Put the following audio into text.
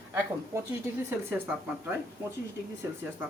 এখন 25 degree Celsius তাপমাত্রায়, 25 degree Celsius.